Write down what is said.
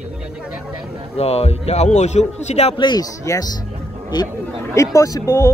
Rồi cho ông ngồi xuống. Sit down please. Yes. If possible.